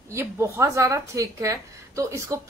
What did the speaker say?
ये बहुत ज्यादा थिक है, तो इसको